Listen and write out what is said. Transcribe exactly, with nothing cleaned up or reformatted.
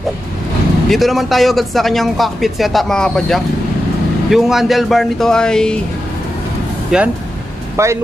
Dito naman tayo agad sa kanyang cockpit setup mga kapadyak. Yung handlebar nito ay yan, fine.